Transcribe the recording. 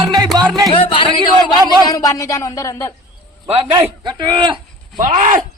નહીં, બહાર નહીં. બહાર નહીં જવાનું, બહાર નહીં જવાનું, બહાર નહીં જવાનું, અંદર અંદર. બહાર નહીં. બહાર.